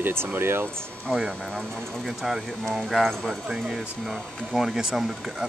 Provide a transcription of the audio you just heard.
Hit somebody else? Oh yeah, man. I'm getting tired of hitting my own guys, but the thing is, you're going against some of the